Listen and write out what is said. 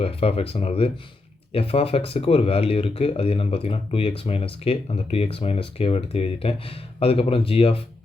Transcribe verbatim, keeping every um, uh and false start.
F of எக்ஸ்னு வருது. F of எக்ஸுக்கு ஒரு வேல்யூ இருக்குது. அது என்னென்னு பார்த்தீங்கன்னா two X minus K. அந்த two X minus கேவை எடுத்து எழுதிட்டேன். அதுக்கப்புறம் ஜி ஆஃப்.